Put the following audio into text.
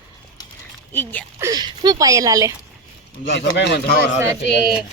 ઈ ગયા. હું પાયલ હાલે? આજે.